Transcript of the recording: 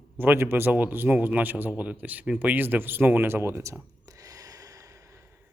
Вроді би знову почав заводитись. Він поїздив, знову не заводиться.